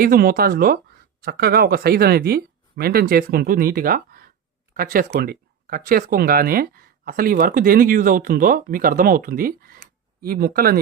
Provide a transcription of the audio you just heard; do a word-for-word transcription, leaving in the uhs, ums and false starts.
Size మోతాజులో చక్కగా ఒక size అనేది మెయింటైన్ చేసుకుంటూ నీట్గా కట్ చేసుకోండి. కట్ చేసుకోగానే అసలు ఈ వర్క్ దేనికి యూజ్ అవుతుందో మీకు అర్థమవుతుంది. ఈ ముక్కలు.